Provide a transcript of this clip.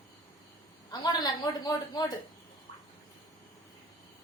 അങ്ങോട്ടല്ല, ഇങ്ങോട്ട് ഇങ്ങോട്ട് ഇങ്ങോട്ട്.